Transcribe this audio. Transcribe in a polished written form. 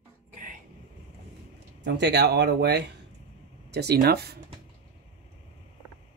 Okay. Don't take out all the way. Just enough.